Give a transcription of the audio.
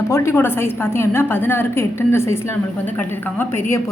போர்ட்டிகோட size பார்த்தீங்க அப்படின்னா 16க்கு 8ன்ற சைஸில் நம்மளுக்கு வந்து கட்டியிருக்காங்க. பெரிய.